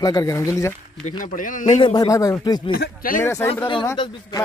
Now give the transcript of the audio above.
खड़ा करके रहा हूँ, जल्दी जा। देखना पड़ेगा ना। नहीं नहीं भाई भाई भाई प्लीज प्लीज, मेरा सही बता रहा हूँ ना।